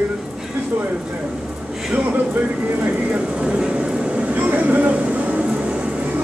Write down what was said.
Sit your ass down. You don't want to play the game like he got to play. You don't have nothing else to lose.